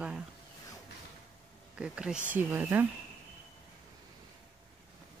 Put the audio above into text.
Какая красивая, да?